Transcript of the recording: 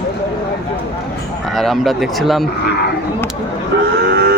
আর আমরা দেখছিলাম।